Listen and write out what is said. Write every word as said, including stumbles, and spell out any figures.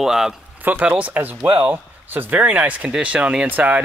Uh, foot pedals as well. So it's very nice condition on the inside.